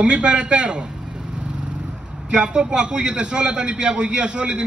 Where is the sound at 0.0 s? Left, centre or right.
Right.